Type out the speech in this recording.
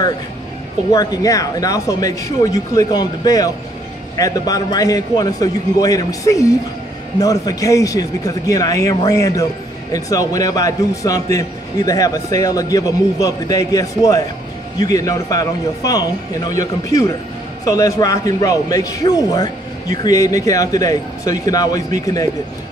For working out, and also make sure you click on the bell at the bottom right hand corner so you can go ahead and receive notifications, because again, I am random. And so whenever I do something, either have a sale or give a move up today, guess what? You get notified on your phone and on your computer. So let's rock and roll. Make sure you create an account today so you can always be connected.